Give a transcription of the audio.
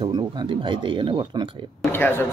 ସବୁ ଲୋକ ଖାଆନ୍ତି। ଭାଇ ଦେଇଗଲେ, ବର୍ତ୍ତମାନ ଖାଇବା ଖିଆ।